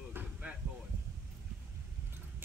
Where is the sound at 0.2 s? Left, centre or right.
Centre.